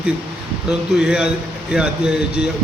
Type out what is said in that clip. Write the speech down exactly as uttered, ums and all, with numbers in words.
परंतु हे हे जे.